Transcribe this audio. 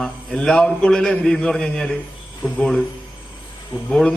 എല്ലാവർക്കും ഉള്ള ലഹരി എന്ന് പറഞ്ഞു കഴിഞ്ഞാൽ ഫുട്ബോള്. ഫുട്ബോൾ.